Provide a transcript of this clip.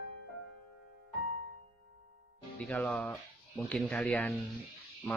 Jadi kalau mungkin kalian